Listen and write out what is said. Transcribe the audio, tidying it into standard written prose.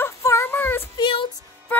Farmer's fields.